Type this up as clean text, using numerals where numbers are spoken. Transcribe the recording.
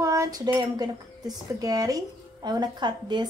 Today I'm gonna cook the spaghetti. I wanna cut this.